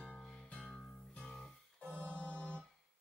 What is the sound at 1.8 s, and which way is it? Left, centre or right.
Music, left.